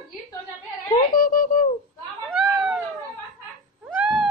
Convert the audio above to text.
गिर तो जाबे रे।